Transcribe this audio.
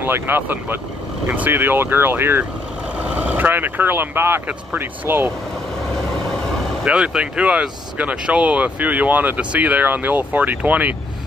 Like nothing, but you can see the old girl here trying to curl them back. It's pretty slow. The other thing too, I was gonna show a few you wanted to see there on the old 4020.